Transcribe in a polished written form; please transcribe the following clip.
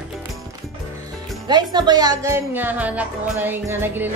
Guys, nabayagan nga hanak ko na nga.